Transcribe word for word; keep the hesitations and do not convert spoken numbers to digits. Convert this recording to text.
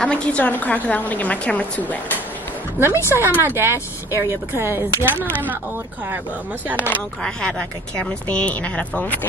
I'm gonna get y'all in the car because I don't want to get my camera too wet. Let me show y'all my dash area because y'all know in my old car, well, most of y'all know my old car, I had like a camera stand and I had a phone stand.